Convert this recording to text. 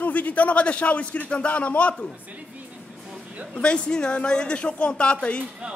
No vídeo então não vai deixar o inscrito andar na moto? Se ele vir, né? Se for vir, Vem sim, né? Ele deixou o contato aí. Não,